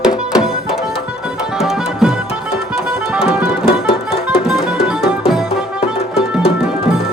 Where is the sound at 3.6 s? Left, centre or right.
Centre.